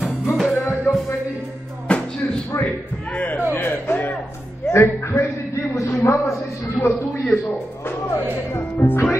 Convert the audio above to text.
Look at that young lady. She's free. Yes. And crazy demons, Mama says she was 2 years old. Crazy.